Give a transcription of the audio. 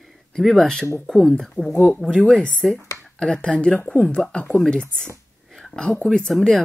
ntibibashe gukunda. Ubwo buri wese agatangira kumva akomeretse. Aho kubitsa muri ya.